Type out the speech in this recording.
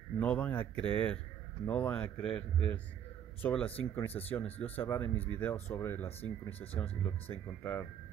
No van a creer, no van a creer, es sobre las sincronizaciones. Yo sé hablar en mis videos sobre las sincronizaciones y lo que sé encontrar.